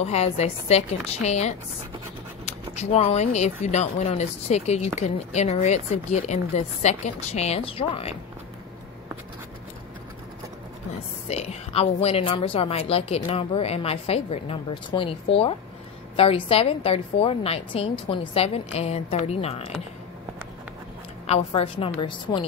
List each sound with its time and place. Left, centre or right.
0.0 s a woman's voice: left
2.7 s a woman's voice: left
11.2 s a woman's voice: left
21.3 s a woman's voice: left